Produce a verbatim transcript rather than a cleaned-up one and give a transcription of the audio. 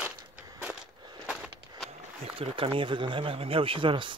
Niektóre kamienie wyglądają, jakby miały się zaraz.